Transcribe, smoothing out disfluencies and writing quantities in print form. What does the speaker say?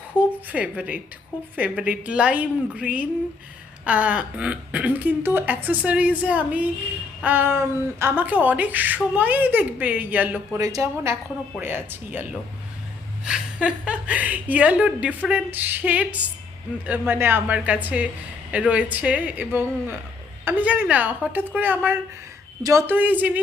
খুব ফেভারিট, খুব favourite lime green. কিন্তু অ্যাক্সেসরিজে আমাকে অনেক সময়ই দেখবে ইয়েলো পরে, যেমন এখনও পরে আছি yellow. Yellow different shades মানে আমার কাছে রয়েছে। এবং আমি জানি না, হঠাৎ করে আমার যতই জিনিস।